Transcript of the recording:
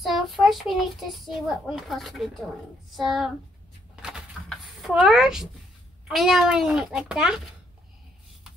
So first we need to see what we're supposed to be doing. So first, I know I need like that.